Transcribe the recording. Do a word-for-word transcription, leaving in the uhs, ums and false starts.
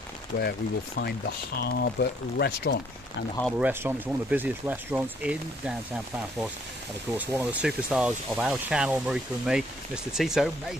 Where we will find the Harbour Restaurant. And the Harbour Restaurant is one of the busiest restaurants in downtown Paphos. And of course, one of the superstars of our channel, Marika and me, Mister Tito, may